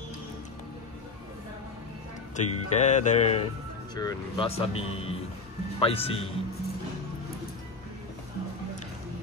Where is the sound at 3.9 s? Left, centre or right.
Centre.